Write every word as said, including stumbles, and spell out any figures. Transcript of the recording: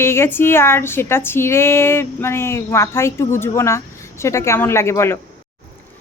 পেয়ে গেছি আর সেটা ছিঁড়ে মানে মাথায় একটু গুজবো না, সেটা কেমন লাগে বলো?